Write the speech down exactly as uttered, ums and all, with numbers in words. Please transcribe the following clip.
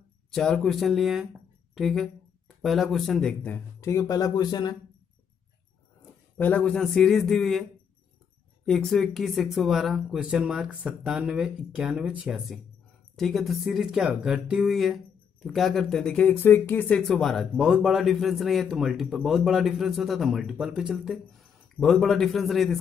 चार क्वेश्चन लिए हैं, ठीक है। तो पहला क्वेश्चन देखते हैं, ठीक है। पहला क्वेश्चन है, पहला क्वेश्चन सीरीज दी हुई है एक सौ इक्कीस, एक सौ बारह, क्वेश्चन मार्क सत्तानवे, इक्यानवे, छियासी, ठीक है। तो सीरीज क्या है, घटती हुई है, तो क्या करते हैं, देखिए एक सौ इक्कीस से एक सौ बारह बहुत बड़ा डिफरेंस नहीं है, तो मल्टीपल, बहुत बड़ा डिफरेंस होता तो मल्टीपल पे चलते, बहुत बड़ा डिफरेंस नहीं है।